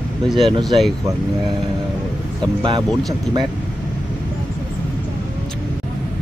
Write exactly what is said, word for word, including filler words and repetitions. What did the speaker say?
Bây giờ nó dày khoảng tầm ba bốn xăng ti mét.